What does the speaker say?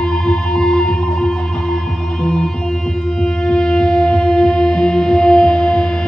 (no speech)